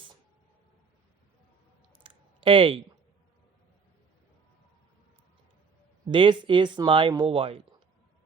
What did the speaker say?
A. This is my mobile.